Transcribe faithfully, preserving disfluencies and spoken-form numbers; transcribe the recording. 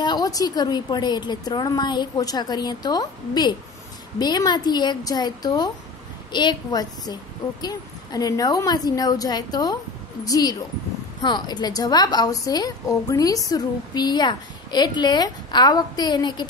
ઓછી કરવી પડે, એટલે ત્રણમાં એક ઓછા કરીએ તો બે, બેમાંથી એક જાય તો એક વધશે. ઓકે, અને નવમાંથી નવ જાય તો જીરો. હા, એટલે જવાબ આવશે ઓગણીસ રૂપિયા. એટલે આ વખતે એને કેટલા?